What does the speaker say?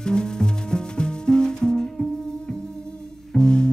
(no speech)